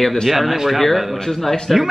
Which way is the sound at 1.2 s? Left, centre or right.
Centre.